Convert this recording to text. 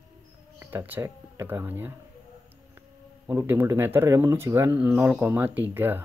Kita cek tegangannya. Untuk di multimeter dia menunjukkan 0,3.